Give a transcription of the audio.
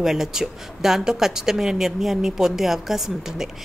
వెళ్ళొచ్చు. దాంతో ఖచ్చితమైన నిర్ణయాన్ని పొందే అవకాశం ఉంటుంది.